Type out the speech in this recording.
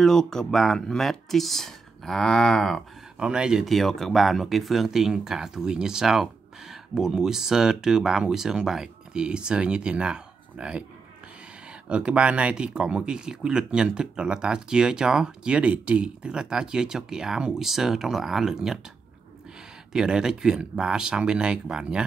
Hello các bạn Matis. Hôm nay giới thiệu các bạn một cái phương trình khá thú vị như sau. 4 mũi sơ trừ 3 mũi sơ 7 thì x như thế nào? Đấy. Ở cái bài này thì có một cái quy luật nhận thức, đó là ta chia để trị, tức là ta chia cho cái A mũi sơ, trong đó A lớn nhất. Thì ở đây ta chuyển 3 sang bên này các bạn nhé.